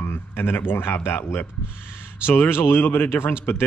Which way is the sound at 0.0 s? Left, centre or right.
Left.